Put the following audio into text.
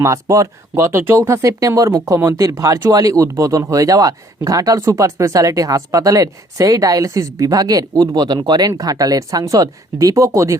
মাস পর গত 4 সেপ্টেম্বর মুখ্যমন্ত্রীর ভার্চুয়ালি উদ্বোধন হয়ে যাওয়া ঘাটাল সুপার স্পেশালিটি হাসপাতালের সেই ডায়ালিসিস বিভাগের উদ্বোধন করেন ঘাটালের সাংসদ দীপক অধিকারী।